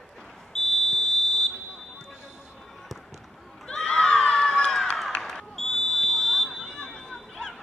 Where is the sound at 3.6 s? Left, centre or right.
Left.